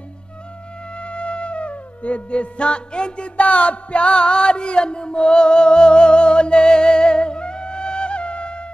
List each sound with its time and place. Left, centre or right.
0.9 s music: left